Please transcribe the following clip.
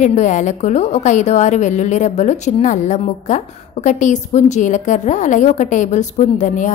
2 యాలకులు, ఒక 5-6 వెల్లుల్లి రెబ్బలు, చిన్న అల్లం ముక్క, ఒక టీ స్పూన్ జీలకర్ర, అలాగే ఒక టేబుల్ స్పూన్ ధనియాలు.